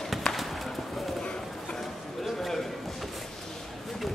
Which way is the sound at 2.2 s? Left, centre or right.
Centre.